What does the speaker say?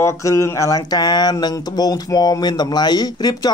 គ្រឿងអលង្ការនិងត្បូងថ្មមានតម្លៃរៀបចំ។